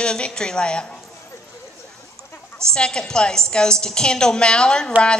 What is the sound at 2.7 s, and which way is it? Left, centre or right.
A woman's voice, centre.